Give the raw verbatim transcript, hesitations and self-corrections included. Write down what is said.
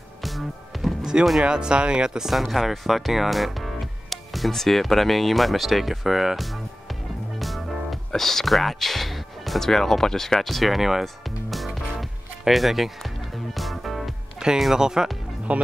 See, when you're outside and you got the sun kind of reflecting on it, you can see it, but I mean, you might mistake it for a, a scratch, since we got a whole bunch of scratches here anyways. What are you thinking? Painting the whole front, whole middle.